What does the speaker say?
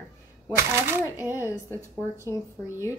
Whatever it is that's working for you.